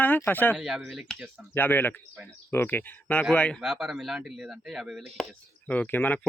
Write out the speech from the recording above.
First? Final 50,000కి ఇచ్చేస్తాను. 50,000కి. Final. Okay, మనకు వ్యాపారం ఎలాంటిది లేదంటే 50,000కి ఇచ్చేస్తాను. ఓకే, మనకు.